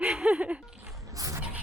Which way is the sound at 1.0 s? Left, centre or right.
Right.